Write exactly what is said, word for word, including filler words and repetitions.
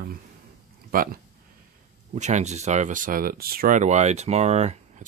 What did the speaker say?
Um, but we'll change this over so that straight away tomorrow it's